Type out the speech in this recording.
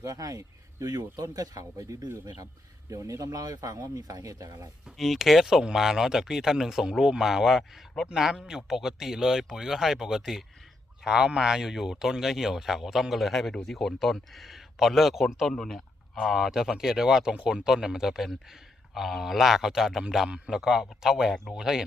ก็ให้อยู่ๆต้นก็เฉาไปดื้อๆไหมครับ เดี๋ยวนี้ต้องเล่าให้ฟังว่ามีสาเหตุจากอะไร มีเคสส่งมาเนาะจากพี่ท่านหนึ่งส่งรูปมาว่ารดน้ำอยู่ปกติเลย ปุ๋ยก็ให้ปกติ เช้ามาอยู่ๆต้นก็เหี่ยวเฉาต้อมก็เลยให้ไปดูที่โคนต้น พอเลิกโคนต้นดูเนี่ย จะสังเกตได้ว่าตรงโคนต้นเนี่ยมันจะเป็น รากเขาจะดำๆแล้วก็ถ้าแหวกดูถ้าเห็น